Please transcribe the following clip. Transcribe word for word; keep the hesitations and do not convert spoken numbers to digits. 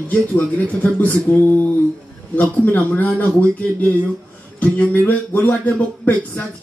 Tujje tuwagire Fefe Bussi ku nga kumi na munaana ku weekend eyo, tunyumirwe. Gwoli waddembe okukuba ekisaati.